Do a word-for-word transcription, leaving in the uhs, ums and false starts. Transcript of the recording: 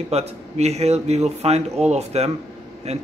But we, we will find all of them and.